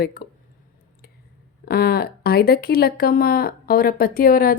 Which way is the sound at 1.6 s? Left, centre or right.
Left.